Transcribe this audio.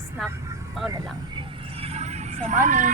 Snack, mao na lang. So mao ni.